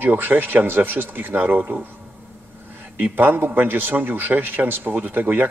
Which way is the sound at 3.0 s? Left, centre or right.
Right.